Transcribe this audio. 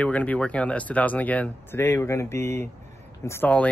We're going to be working on the S2000 again. Today we're going to be installing